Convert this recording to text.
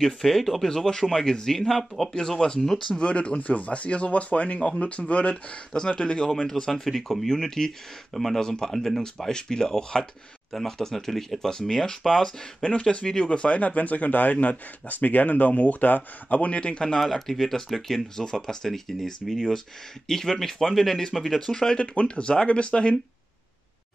Gefällt, ob ihr sowas schon mal gesehen habt, ob ihr sowas nutzen würdet und für was ihr sowas vor allen Dingen auch nutzen würdet. Das ist natürlich auch immer interessant für die Community, wenn man da so ein paar Anwendungsbeispiele auch hat. Dann macht das natürlich etwas mehr Spaß. Wenn euch das Video gefallen hat, wenn es euch unterhalten hat, lasst mir gerne einen Daumen hoch da, abonniert den Kanal, aktiviert das Glöckchen, so verpasst ihr nicht die nächsten Videos. Ich würde mich freuen, wenn ihr nächstes Mal wieder zuschaltet und sage bis dahin.